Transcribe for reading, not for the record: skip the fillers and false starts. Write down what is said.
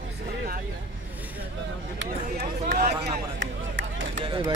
ए भाई।